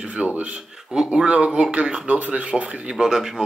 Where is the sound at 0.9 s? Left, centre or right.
Centre.